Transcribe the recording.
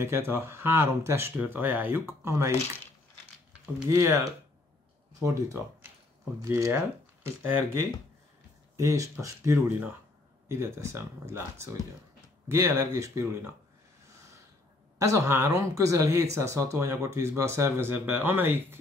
A három testőrt ajánljuk, amelyik a GL, fordítva, a GL, az RG és a spirulina. Ide teszem, hogy látszódjon. GL, RG, spirulina. Ez a három közel 700 hatóanyagot visz be a szervezetbe, amelyik